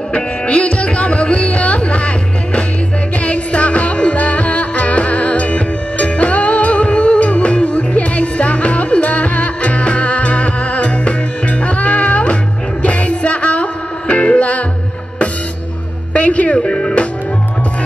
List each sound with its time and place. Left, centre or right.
0.1 s music: left
3.3 s music: left
16.1 s music: left
16.5 s music: left